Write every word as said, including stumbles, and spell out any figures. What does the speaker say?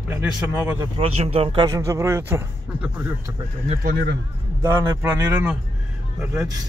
Ja nisam mogao da prođem da vam kažem dobro jutro. Dobro jutro, eto, neplanirano. Da, neplanirano. Recite.